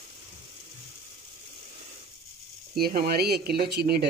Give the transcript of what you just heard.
ये हमारी 1 किलो चीनी।